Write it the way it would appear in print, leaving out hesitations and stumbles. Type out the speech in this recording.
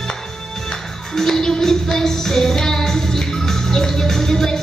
В мире будет больше радости, если будет больше.